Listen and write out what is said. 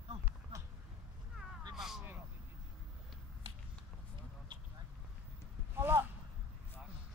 Alla.